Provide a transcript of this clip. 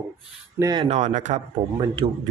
แน่นอนนะครับ ผมบรรจุ